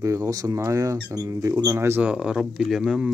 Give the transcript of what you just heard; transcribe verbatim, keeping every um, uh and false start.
بيتواصل معايا كان بيقول أنا عايز أربي اليمام.